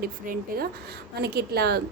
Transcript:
డిఫరెంట్గా మనకి ఇట్లా.